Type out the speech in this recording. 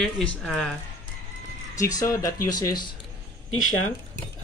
Here is a jigsaw that uses T-shank.